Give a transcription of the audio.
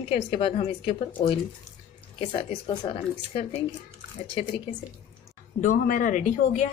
के उसके बाद हम इसके ऊपर ऑयल के साथ इसको सारा मिक्स कर देंगे अच्छे तरीके से। डो हमारा रेडी हो गया।